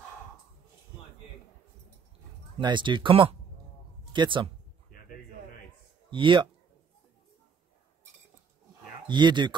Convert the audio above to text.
Nice, dude. Come on. Get some. Yeah, there you go. Nice. Yeah. Yeah, dude.